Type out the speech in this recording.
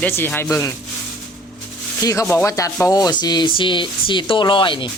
ດຽວຊິໃຫ້ເບິ່ງ ที่เขาบอกว่าจัดโปร 4 โต 100 นี่